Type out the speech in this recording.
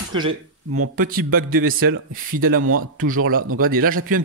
Ce que j'ai, mon petit bac de vaisselle, fidèle à moi, toujours là. Donc regardez, là j'appuie un